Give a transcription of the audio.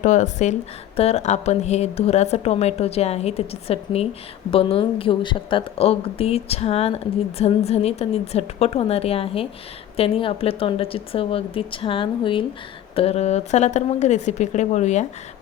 असेल तर आपण हे धुराचं टोमॅटो जे आहे त्याची चटणी बनवून घेऊ शकतात. अगदी छान आणि झणझणीत आणि झटपट होणारी आहे. त्यांनी आपल्या तोंडाची चव अगदी छान होईल. तर चला तर मग रेसिपीकडे वळूया.